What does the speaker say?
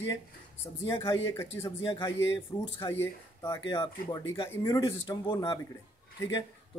सब्जियां खाइए, कच्ची सब्जियां खाइए, फ्रूट्स खाइए, ताकि आपकी बॉडी का इम्यूनिटी सिस्टम वो ना बिगड़े, ठीक है। तो।